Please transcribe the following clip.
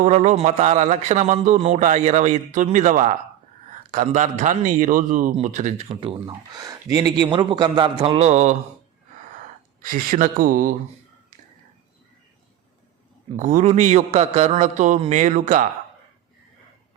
మతాల లక్షణమందు 129వ కందార్థాన్ని ఈరోజు ముచ్చరించుకుంటూ ఉన్నాం. దీనికి మునుపు కందార్థంలో శిష్యునకు గురుని యొక్క కరుణతో మేలుక.